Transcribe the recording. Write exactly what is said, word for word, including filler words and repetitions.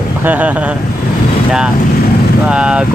Dạ. À,